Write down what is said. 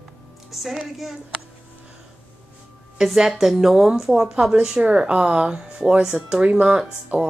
Say it again. Is that the norm for a publisher? For is it 3 months or?